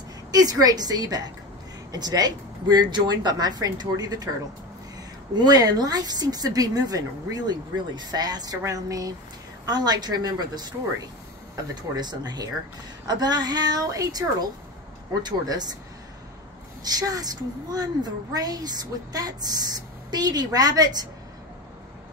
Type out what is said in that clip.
It's great to see you back. And today, we're joined by my friend Torty the Turtle. When life seems to be moving really, really fast around me, I like to remember the story of the tortoise and the hare about how a turtle, or tortoise, just won the race with that speedy rabbit.